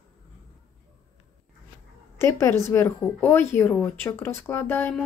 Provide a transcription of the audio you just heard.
Тепер зверху огірочок розкладаємо.